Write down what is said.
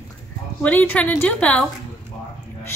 What are you trying to do, Belle?